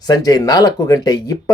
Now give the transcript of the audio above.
ಸಂಜೆ 4 ಗಂಟೆ.